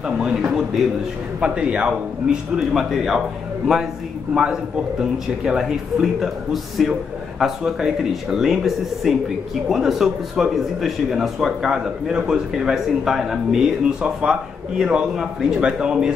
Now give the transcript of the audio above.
Tamanhos, modelos, material, mistura de material, mas o mais importante é que ela reflita a sua característica. Lembre-se sempre que quando a sua visita chega na sua casa, a primeira coisa que ele vai sentar é no sofá e logo na frente vai estar uma mesa.